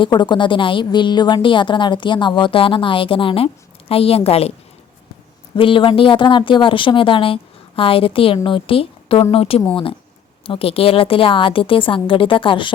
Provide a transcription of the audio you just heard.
കൊടുക്കുന്നതിനായി വില്ലുവണ്ടി യാത്ര നടത്തിയ നവോത്ഥാന നായകനാണ് അയ്യങ്കാളി. വില്ലുവണ്ടി യാത്ര നടത്തിയ വർഷം ഏതാണ്? 1893. ഓക്കെ. കേരളത്തിലെ ആദ്യത്തെ സംഘടിത കർഷക